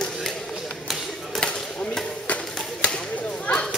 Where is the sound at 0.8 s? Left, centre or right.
Centre.